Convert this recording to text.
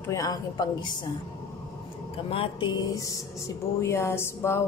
Po yung aking panggisa. Kamatis, sibuyas, bawang.